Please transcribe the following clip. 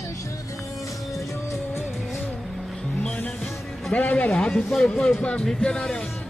બરાબર, હાથ ઉપર ઉપર ઉપર, નીચે ના રહેવા.